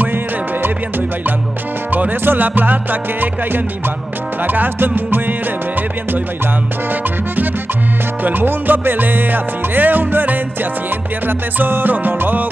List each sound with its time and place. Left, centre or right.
1.9 s music: right
8.2 s music: right